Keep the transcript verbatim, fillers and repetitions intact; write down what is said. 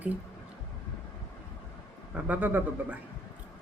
బాబా.